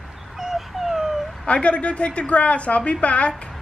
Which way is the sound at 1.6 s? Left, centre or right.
Left.